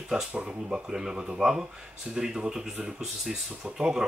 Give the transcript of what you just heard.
Tą sporto klubą, kuriame vadovavo, jisai darydavo tokius dalykus, jisai su fotografu.